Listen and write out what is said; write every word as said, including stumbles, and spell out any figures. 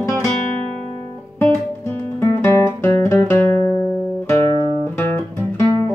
(no speech)